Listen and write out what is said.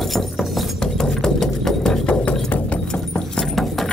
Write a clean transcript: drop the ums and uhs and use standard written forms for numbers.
(no speech)